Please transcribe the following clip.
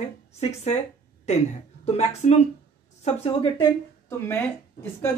है, 6 है, 10 है, तो मैक्सिमम सबसे हो गया 10। तो मैं इसका जो